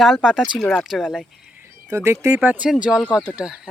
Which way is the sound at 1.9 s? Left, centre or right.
Right.